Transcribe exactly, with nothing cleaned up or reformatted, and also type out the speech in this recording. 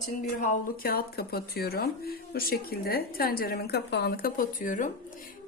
İçin bir havlu kağıt kapatıyorum. Bu şekilde tenceremin kapağını kapatıyorum.